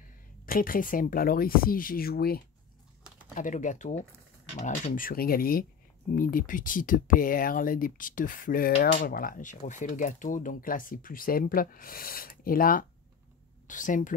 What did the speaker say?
Très très simple. Alors ici, j'ai joué avec le gâteau. Voilà, je me suis régalée. Mis des petites perles, des petites fleurs. Voilà, j'ai refait le gâteau. Donc là, c'est plus simple. Et là, tout simplement.